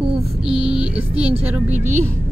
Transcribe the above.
I zdjęcia robili.